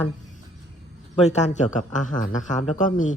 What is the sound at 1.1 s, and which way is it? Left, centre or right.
A man's voice, left.